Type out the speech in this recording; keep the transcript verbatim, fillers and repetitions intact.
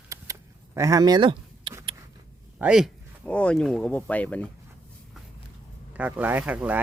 ไปหาแม่ลูก ไปโอ้ยอยู่ก็บ่ไปบัดนี้ คักหลายคักหลาย